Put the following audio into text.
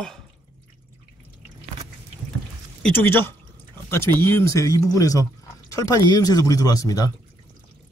이쪽이죠? 아까 처음에 이음새 이 부분에서 철판 이음새에서 물이 들어왔습니다.